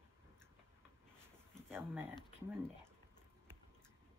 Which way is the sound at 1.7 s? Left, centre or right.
Centre.